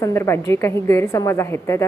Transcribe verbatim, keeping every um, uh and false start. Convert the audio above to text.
संदर्भात जे काही गैरसमज आहेत त्या.